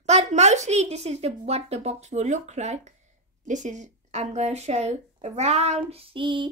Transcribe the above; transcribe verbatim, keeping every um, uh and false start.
But mostly this is the what the box will look like. This is, I'm gonna show around, see.